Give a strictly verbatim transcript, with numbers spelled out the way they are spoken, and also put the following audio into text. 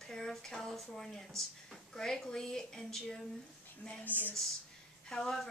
Pair of Californians, Greg Lee and Jim Menges. However.